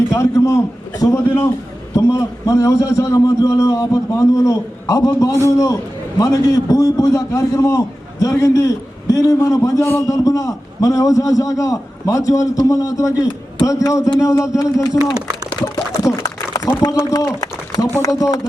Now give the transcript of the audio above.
ఈ కార్యక్రమం శుభదినం. మన వ్యవసాయ శాఖ మంత్రి వాళ్ళు ఆపద్ బాంధవులు మనకి భూమి పూజ కార్యక్రమం జరిగింది. దీన్ని మన బంజారాల తరఫున మన వ్యవసాయ శాఖ మాజీ వారి తుమ్మల నాగేశ్వరరావుకి ప్రత్యేక ధన్యవాదాలు తెలియజేస్తున్నాం. చప్పట్లతో.